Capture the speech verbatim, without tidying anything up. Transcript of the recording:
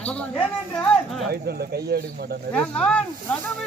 ஏனென்றால் கையை எடுக்க மாட்டான். நான் ரதம்.